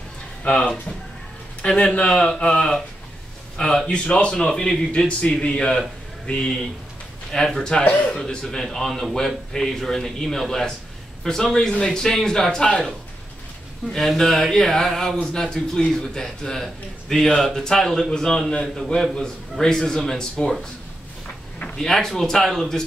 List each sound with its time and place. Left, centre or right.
0.4 s a man's voice: left
13.9 s a man's voice: centre
21.7 s a man's voice: centre